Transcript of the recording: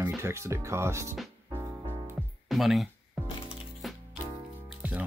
You text it, it costs money. So.